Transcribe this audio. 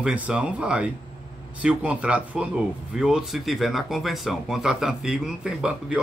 Convenção vai. Se o contrato for novo, viu? Outro se tiver na convenção. Contrato antigo não tem banco de